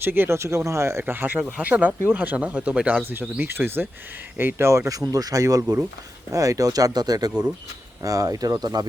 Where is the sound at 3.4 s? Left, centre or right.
Right.